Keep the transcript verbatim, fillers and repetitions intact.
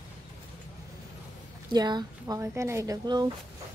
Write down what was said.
Dạ, rồi cái này được luôn.